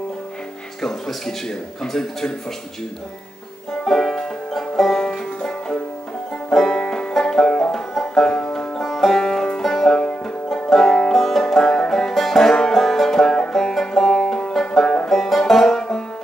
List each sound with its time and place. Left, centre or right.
0.8 s a man's voice: centre
3.8 s music: centre
5.0 s music: left
6.5 s banjo: centre
8.5 s music: centre
12.1 s banjo: centre
14.2 s banjo: centre
15.0 s banjo: centre